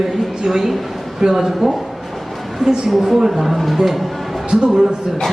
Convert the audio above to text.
했지요잉. 그래가지고 히든싱어 4를 나갔는데 저도 몰랐어요.